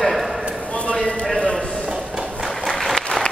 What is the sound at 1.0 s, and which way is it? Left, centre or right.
Clip-clop, left.